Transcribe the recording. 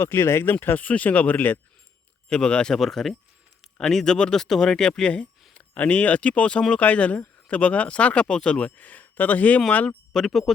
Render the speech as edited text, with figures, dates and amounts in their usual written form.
पकलेला आहे, एकदम ठासून शेंगा भरल्या आहेत. हे बघा अशा प्रकारे आणि जबरदस्त व्हरायटी आपली आहे. आणि अति पावसामुळं काय झालं तर बघा, सारखा पाऊस चालू आहे. तर आता हे माल परिपक्व.